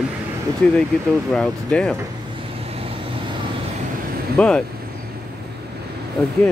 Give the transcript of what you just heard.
Until they get those routes down. But again,